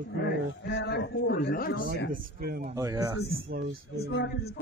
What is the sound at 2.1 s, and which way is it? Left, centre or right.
Speech, right.